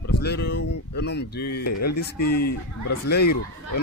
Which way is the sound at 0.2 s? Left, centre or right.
Left.